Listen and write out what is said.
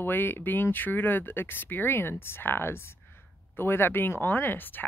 The way being true to the experience has, the way that being honest has.